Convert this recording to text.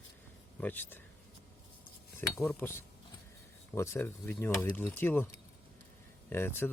Бачите, цей корпус. Оце від нього відлетіло. Це.